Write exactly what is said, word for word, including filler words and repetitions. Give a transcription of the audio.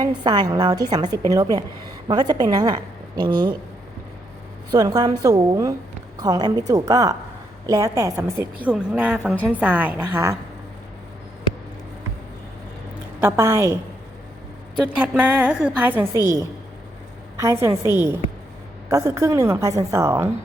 ไซน์ของเราที่สัมประสิทธิ์เป็นลบเนี่ย มันก็จะเป็นลักษณะอย่างนี้ ส่วนความสูงของแอมพลิจูดก็แล้วแต่สัมประสิทธิ์ที่คูณข้างหน้าฟังก์ชันไซน์นะคะ ต่อไป จุดถัดมาก็คือพายส่วนสี่พายส่วนสี่ก็คือครึ่งหนึ่งของพายส่วนสอง